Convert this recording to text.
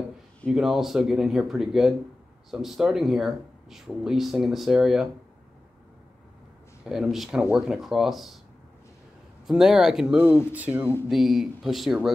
You can also get in here pretty good. So I'm starting here, just releasing in this area. Okay, and I'm just kind of working across. From there, I can move to the posterior.